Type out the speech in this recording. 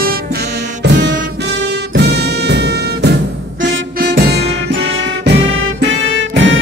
(no speech)